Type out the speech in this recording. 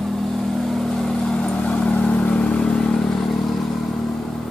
(no speech)